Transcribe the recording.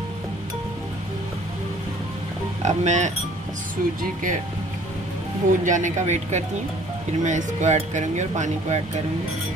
अब मैं सूजी के भून जाने का वेट करती हूँ, फिर मैं इसको ऐड करूँगी और पानी को ऐड करूँगी।